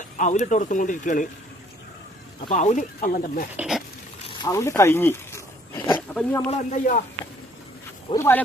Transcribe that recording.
അവലിട്ട് കൊടുത്തുകൊണ്ടിരിക്കുകയാണ്. അപ്പൊ അവല് അള്ളന്റെ അമ്മേ, അവല് കഴിഞ്ഞ്. അപ്പൊ ഇനി നമ്മൾ എന്താ ചെയ്യാ, ഒരു വല.